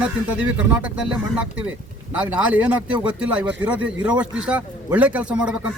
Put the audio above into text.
ತಿಂತಿದೀವಿ, ಕರ್ನಾಟಕದಲ್ಲೇ ಮಣ್ಣು ಹಾಕ್ತೀವಿ. ನಾವು ನಾಳೆ ಏನಾಗ್ತೀವಿ ಗೊತ್ತಿಲ್ಲ. ಇವತ್ತು ಇರೋವಷ್ಟು ದಿವಸ ಒಳ್ಳೆ ಕೆಲಸ ಮಾಡ್ಬೇಕಂತ.